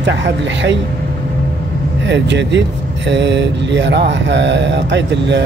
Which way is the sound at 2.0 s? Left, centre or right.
Right.